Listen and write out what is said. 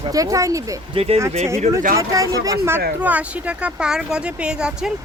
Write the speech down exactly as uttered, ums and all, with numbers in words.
যেটাই নিবে, যেটাই নিবে, এই ভিডিওতে যা যেটাই নেবেন মাত্র আশি টাকা পার গজে পেয়ে যাচ্ছেন।